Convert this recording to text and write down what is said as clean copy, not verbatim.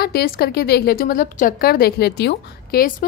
Test करके देख लेती हूँ, मतलब चख कर देख लेती हूँ कि इसमें।